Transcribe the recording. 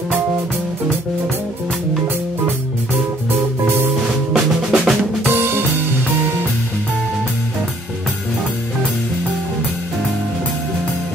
(no speech)